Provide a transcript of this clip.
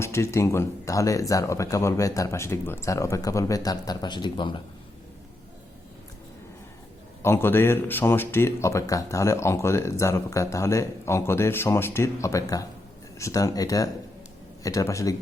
সমষ্টির 3 গুণ, তাহলে যার অপেক্ষা বলবে তার পাশে লিখবো, যার অপেক্ষা বলবে তার পাশে লিখবো আমরা। অঙ্কদ্বয়ের সমষ্টির অপেক্ষা, তাহলে অঙ্ক যার অপেক্ষা, তাহলে অঙ্কদ্বয়ের সমষ্টির অপেক্ষা, সুতরাং এটার পাশে লিখব।